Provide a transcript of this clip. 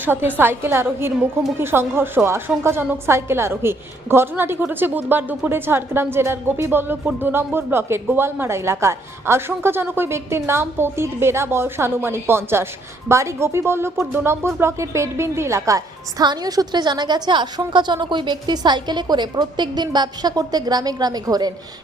সাথে সাইকেল আরোহীর মুখোমুখি সংঘর্ষ, আশঙ্কাজনক সাইকেল আরোহী। ঘটনাটি ঘটেছে বুধবার দুপুরে ঝাড়গ্রাম জেলার গোপীবল্লভপুর ২ নম্বর ব্লকের গোয়ালমারা এলাকায়। আশঙ্কাজনক ওই ব্যক্তির নাম পতিত বেরা, বয়স আনুমানিক 50, বাড়ি গোপীবল্লভপুর ২ নম্বর ব্লকের পেটবিন্দি এলাকায়। স্থানীয় সূত্রে জানা গেছে, আশঙ্কাজনক ওই ব্যক্তি সাইকেলে করে প্রত্যেক দিন ব্যবসা করতে গ্রামে গ্রামে ঘোরেন।